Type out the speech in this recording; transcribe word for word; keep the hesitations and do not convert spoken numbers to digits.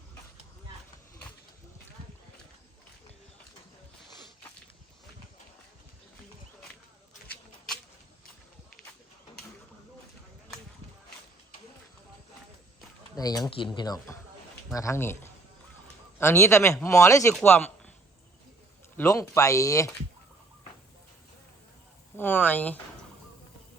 ได้หยังกินพี่น้อง มาทางนี้ อันนี้แต่ไหมหมอเลยสิความ ลงไป โอ้ย